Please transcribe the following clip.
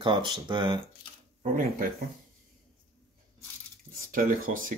Cut the rolling paper. It's Telehorse